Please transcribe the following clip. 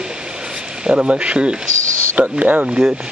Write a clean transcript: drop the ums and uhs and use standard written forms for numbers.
Gotta make sure it's stuck down good.